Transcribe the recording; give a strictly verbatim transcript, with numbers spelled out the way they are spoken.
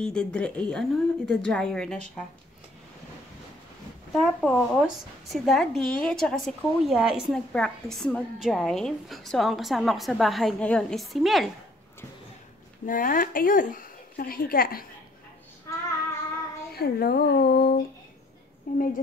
I, ano, i-dryer na siya. Tapos, si Daddy at saka si Kuya is nag-practice mag-drive. So, ang kasama ko sa bahay ngayon is si Mel. Na, ayun, nakahiga. Hi! Hello! May medyo.